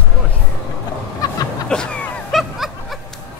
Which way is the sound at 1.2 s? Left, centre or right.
Left.